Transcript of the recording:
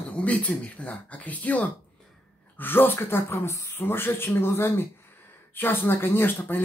Убийцами их тогда окрестила. Жестко так, прямо с сумасшедшими глазами. Сейчас она, конечно,